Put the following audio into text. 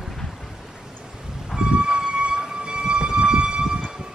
(no speech)